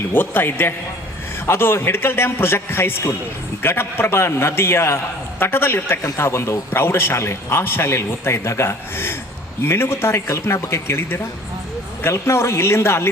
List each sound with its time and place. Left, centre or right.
0.1 s a man's voice: left